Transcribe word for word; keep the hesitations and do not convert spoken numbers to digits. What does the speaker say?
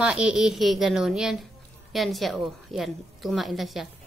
Maiihi, ganun. Yan. Yan siya, oh. Yan. Kumain na siya.